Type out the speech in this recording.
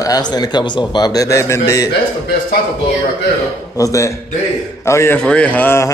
I've seen a couple so far, but they been dead. That's the best type of bug right there, though. What's that? Dead. Oh yeah, for real.